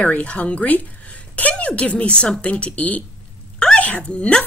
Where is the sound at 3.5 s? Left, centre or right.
Left.